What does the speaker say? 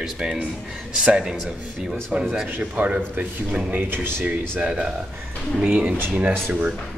There's been sightings of UFOs. This one is actually part of the Human Nature series that me and Genester were